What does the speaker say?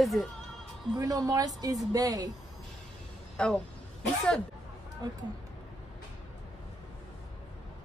Is it? Bruno Mars is Bae. Oh, you said. Okay.